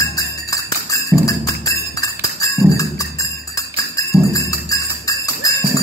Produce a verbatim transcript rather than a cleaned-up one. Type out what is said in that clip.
(no speech)